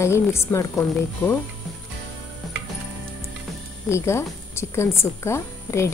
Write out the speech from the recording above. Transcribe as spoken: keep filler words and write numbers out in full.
Mix ಮಾಡ್ಕೊಬೇಕು. ಈಗ chicken ಸುಕ್ಕ ready.